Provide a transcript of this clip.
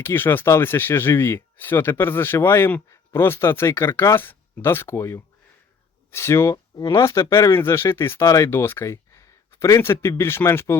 Які що залишилися ще живі. Все, тепер зашиваємо просто цей каркас доскою. Все, у нас тепер він зашитий старою доскою. В принципі, більш-менш.